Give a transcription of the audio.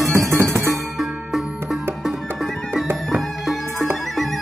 (no speech)